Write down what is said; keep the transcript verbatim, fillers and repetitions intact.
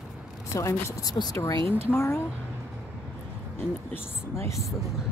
So I'm just, it's supposed to rain tomorrow. And there's this nice little